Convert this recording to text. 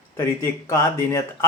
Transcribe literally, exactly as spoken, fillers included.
तरी ते का देण्यात?